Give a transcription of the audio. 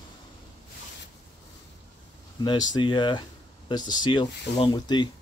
And there's the seal along with the